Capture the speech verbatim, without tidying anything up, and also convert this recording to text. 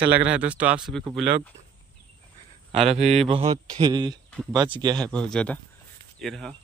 अच्छा लग रहा है दोस्तों आप सभी को ब्लॉग। और अभी बहुत ही बच गया है बहुत ज़्यादा। ये रहा।